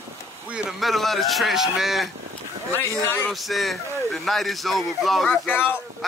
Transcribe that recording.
We in the middle of the trench, man. You dig what I'm saying? The night is over, vlog is over.